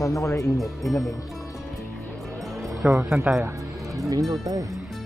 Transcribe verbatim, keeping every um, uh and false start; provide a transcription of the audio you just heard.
Ano ko lang init, ilamig. So, saan tayo? Main road tayo.